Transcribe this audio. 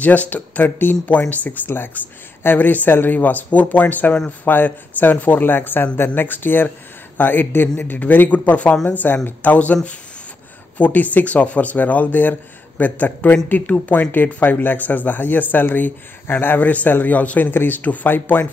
Just 13.6 lakhs. Average salary was 4.7574 lakhs, and the next year it did very good performance, and 1046 offers were all there with the 22.85 lakhs as the highest salary, and average salary also increased to 5.